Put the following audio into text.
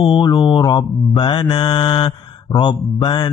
Rabbana.